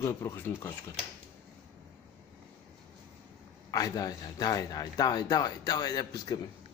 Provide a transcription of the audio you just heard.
Да прахосмукачката. Айде, айде, давай, давай, давай, давай, давай да пускаме.